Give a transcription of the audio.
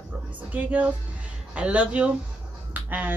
Promise. Okay, girls, I love you and.